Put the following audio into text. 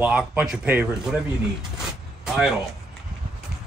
Block, bunch of pavers, whatever you need. Buy it all.